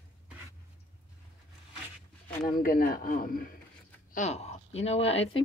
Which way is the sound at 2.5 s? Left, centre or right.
Left.